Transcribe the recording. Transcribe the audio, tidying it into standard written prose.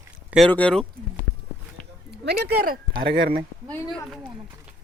കേറു കേറു. മനു കേറ്. ആരാ കേറണേ?